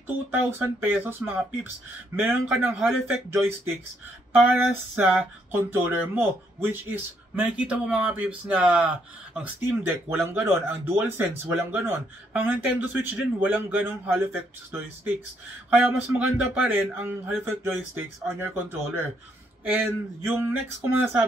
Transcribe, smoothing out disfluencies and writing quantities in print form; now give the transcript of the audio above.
2,000 pesos, mga pips, meron ka ng Hall Effect joysticks para sa controller mo, which is makikita mo, mga pips, na ang Steam Deck walang ganon, ang DualSense walang ganon, ang Nintendo Switch din walang ganong Hall Effect joysticks. Kaya mas maganda pa rin ang Hall Effect joysticks on your controller. And yung next ko masasabi